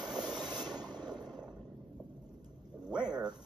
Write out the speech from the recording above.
Where?